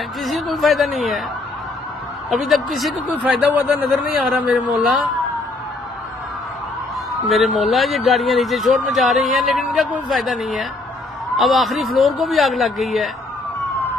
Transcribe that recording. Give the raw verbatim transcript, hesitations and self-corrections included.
किसी को कोई फायदा नहीं है। अभी तक किसी को कोई फायदा हुआ था नजर नहीं आ रहा। मेरे मौला, मेरे मौला, ये गाड़ियां नीचे शोर मचा रही हैं, लेकिन इनका कोई फायदा नहीं है। अब आखिरी फ्लोर को भी आग लग गई है।